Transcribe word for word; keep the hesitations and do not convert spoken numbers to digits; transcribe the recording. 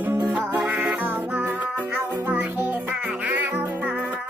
Salatullah Allah salamullah.